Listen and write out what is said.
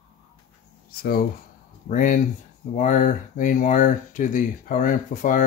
So ran the wire, main wire, to the power amplifier.